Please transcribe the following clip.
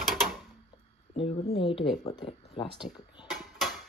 ఇవి కూడా నీట్గా అయిపోతాయి ప్లాస్టిక్.